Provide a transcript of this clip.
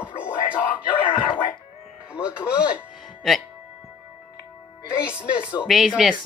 Blue Hedgehog, you're never gonna win. Come on, come on. Right. Base missile. Base missile.